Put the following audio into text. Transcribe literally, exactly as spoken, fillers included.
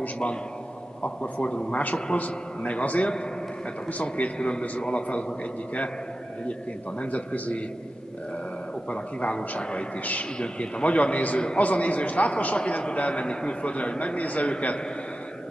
Akkor fordulunk másokhoz, meg azért, mert a huszonkét különböző alapfeladatok egyike, hogy egyébként a nemzetközi opera kiválóságait is időnként a magyar néző, az a néző is láthassa, aki nem tud elmenni külföldre, hogy megnézze őket.